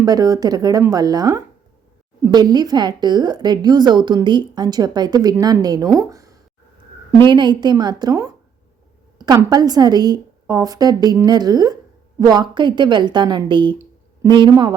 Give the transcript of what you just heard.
Number తిరగడం వల్ల belly fat reduce అవుతుంది అని చెప్పి అయితే విన్నాను నేను. నేనైతే మాత్రం compulsory after dinner walk అయితే వెళ్తానండి. నేను మా